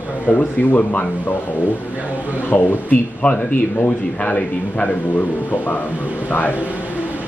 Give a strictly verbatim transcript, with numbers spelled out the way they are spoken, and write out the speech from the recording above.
好少會問到好好 deep，可能一啲 emoji 睇下你點，睇下你會唔會回覆啊咁樣。但係。